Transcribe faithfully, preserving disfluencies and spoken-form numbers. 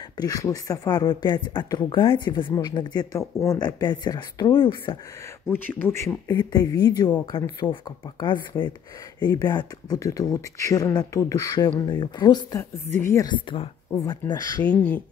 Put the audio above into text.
Пришлось Сафару опять отругать, и, возможно, где-то он опять расстроился. В общем, это видео, концовка показывает, ребят, вот эту вот черноту душевную. Просто зверство в отношении.